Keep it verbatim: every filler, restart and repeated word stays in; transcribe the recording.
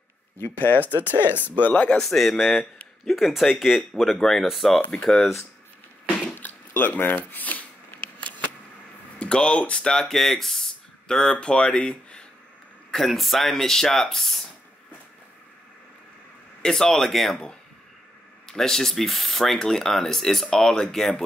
You passed the test. But like I said, man, you can take it with a grain of salt because, look, man, Goat, StockX, third party, consignment shops, it's all a gamble. Let's just be frankly honest. It's all a gamble.